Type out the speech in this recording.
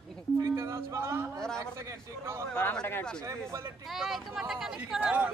ফ্রিতে নাচবা না? এক সেকেন্ড, টিকটক। আমারটা কানেক্ট করি। এই মোবাইলের টিকটক। এই তোমারটা কানেক্ট করো।